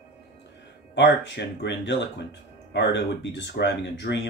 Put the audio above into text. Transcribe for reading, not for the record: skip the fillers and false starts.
Arch and grandiloquent. Arda would be describing a dream.